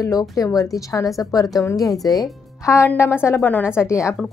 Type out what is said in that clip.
लो फ्लेमवरती छान असं परतवून घ्यायचं आहे. हा अंडा मसाला बनवण्यासाठी आपण